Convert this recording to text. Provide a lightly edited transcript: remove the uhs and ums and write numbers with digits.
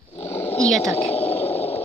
Il attaque.